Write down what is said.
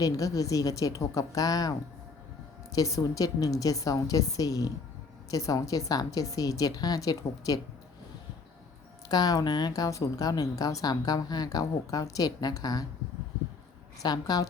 เด่นก็คือ4กับ7 6กับ9 70 71 72 74 72 73 74 75 76 7 9นะ90 91 93 95 96 97นะคะ39